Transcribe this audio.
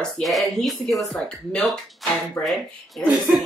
Yeah, and he used to give us like milk and bread. And I used to